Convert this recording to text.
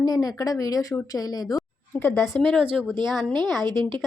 నేను ఎక్కడ video shoot చేయలేదు. ఇంకా దశమి రోజు ఉదయాన్నే 5ంటికి.